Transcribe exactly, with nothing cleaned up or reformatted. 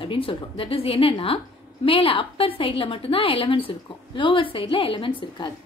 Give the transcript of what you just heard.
அப்படின்னு சொல்றோம். That is என்னன்னா மேல அப்பர் சைட்ல மட்டும்தான் எலமெண்ட்ஸ் இருக்கும், லோவர் சைட்ல எலமெண்ட்ஸ் இருக்காது.